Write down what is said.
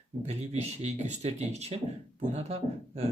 Belli bir şeyi gösterdiği için buna da